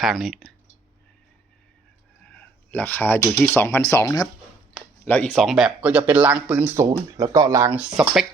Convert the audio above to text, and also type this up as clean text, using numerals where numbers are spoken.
ข้างนี้ ราคาอยู่ที่ 2,200นะครับ แล้วอีก 2 แบบก็จะเป็นรางปืนศูนย์แล้วก็รางสเปค